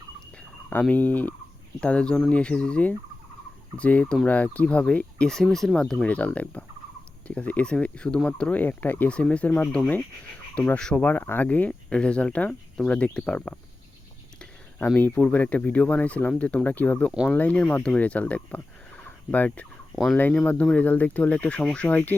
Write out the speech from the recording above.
আমি তাদের জন্য নিয়ে এসেছি যে তোমরা কিভাবে এসএমএসের মাধ্যমে রেজাল্ট দেখবা। ঠিক আছে, শুধুমাত্র একটা এসএমএসের মাধ্যমে তোমরা সবার আগে রেজাল্টটা তোমরা দেখতে পারবা। আমি পূর্বের একটা ভিডিও বানাইছিলাম যে তোমরা কিভাবে অনলাইনের মাধ্যমে রেজাল্ট দেখবা, বাট অনলাইনের মাধ্যমে রেজাল্ট দেখতে হলে একটা সমস্যা হয় কি,